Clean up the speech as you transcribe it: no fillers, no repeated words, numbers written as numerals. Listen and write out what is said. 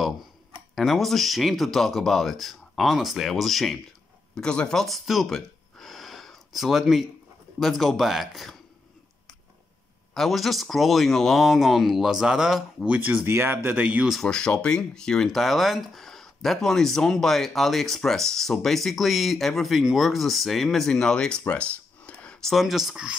And I was ashamed to talk about it. Honestly, I was ashamed because I felt stupid. So let's go back. I was just scrolling along on Lazada, which is the app that I use for shopping here in Thailand. That one is owned by AliExpress. So basically everything works the same as in AliExpress. So I'm just